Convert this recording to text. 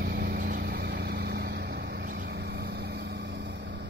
(no speech)